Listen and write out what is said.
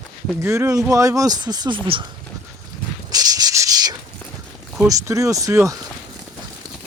Görüyorum bu hayvan susuzdur. Koşturuyor suya.